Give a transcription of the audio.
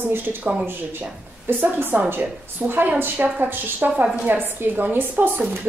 Zniszczyć komuś życie. Wysoki sądzie, słuchając świadka Krzysztofa Winiarskiego, nie sposób